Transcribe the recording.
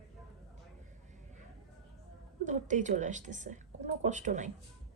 ধরতেই চলে আসতেছে, কোনো কষ্ট নাই।